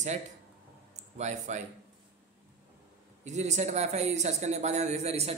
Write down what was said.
Reset WiFi. Easy reset WiFi search करने के बाद यहाँ देखते हैं रीसेट।